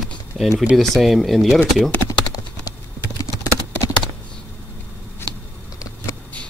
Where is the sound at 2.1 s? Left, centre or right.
Left.